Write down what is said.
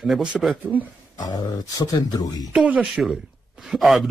Nebo se pletu? A co ten druhý? To zašili. A